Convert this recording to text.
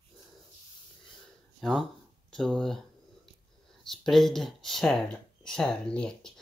Ja, så sprid kärlek.